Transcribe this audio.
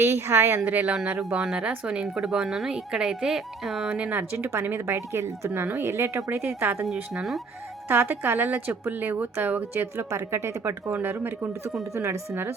Hi, అందరూ ఎలా ఉన్నారు? బాగున్నారా? సో నేను కూడా బాగున్నాను. ఇక్కడైతే నేను అర్జెంటు పని మీద బయటికి వెళ్తున్నాను. వెళ్ళేటప్పుడైతే తాతను చూసినాను. తాత కాళ్ళల్లో చెప్పులు లేవు. ఒక చేతిలో పరకట్ట అయితే పట్టుకో ఉన్నారు. మరి కుంటుతూ కుంటుతూ నడుస్తున్నారు.